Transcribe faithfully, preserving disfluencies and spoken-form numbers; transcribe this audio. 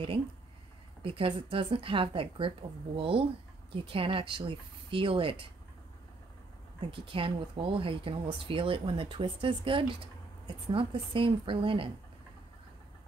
Because it doesn't have that grip of wool, you can't actually feel it. I think you can with wool, how you can almost feel it when the twist is good. It's not the same for linen.